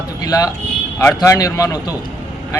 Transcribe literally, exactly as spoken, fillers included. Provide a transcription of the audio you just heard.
वाहतुकीला अडथळा निर्माण होतो.